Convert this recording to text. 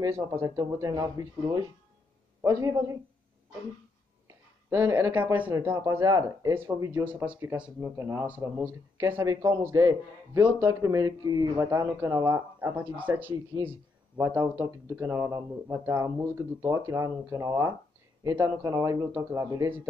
Mesmo, rapaziada. Então eu vou terminar o vídeo por hoje. Pode vir, pode vir. Pode vir. Então, eu não quero aparecer não. Então, rapaziada, esse foi o vídeo de hoje só pra explicar sobre o meu canal, sobre a música. Quer saber qual música é? Vê o toque primeiro que vai estar no canal lá a partir de 7h15. Vai estar o toque do canal lá, vai estar a música do toque lá no canal lá. Entra no canal lá e vê o toque lá, beleza? Então,